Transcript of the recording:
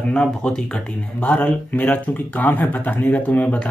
बहुत ही कठिन है। बहरहाल मेरा चूंकि काम है बताने का तो मैं बता।